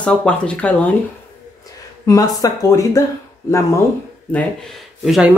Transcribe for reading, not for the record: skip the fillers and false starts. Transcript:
O quarto de Kailane, massa corrida na mão, né? Eu já